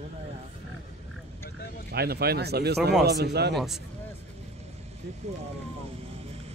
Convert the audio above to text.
Faină, faină, să aveți noroc la Frumoasă, vânzare. Frumoasă.